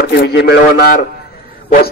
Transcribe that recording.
विजय मिळवणार.